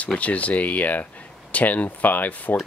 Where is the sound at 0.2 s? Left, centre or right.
Left.